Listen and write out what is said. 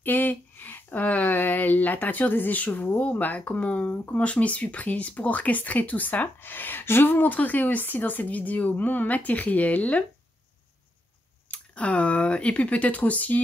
Et la teinture des écheveaux, bah, comment je m'y suis prise pour orchestrer tout ça. Je vous montrerai aussi dans cette vidéo mon matériel. Et puis peut-être aussi